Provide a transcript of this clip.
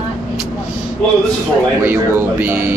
We will be